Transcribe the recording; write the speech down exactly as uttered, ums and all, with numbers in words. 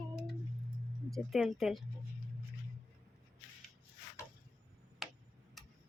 যে তেল তেল।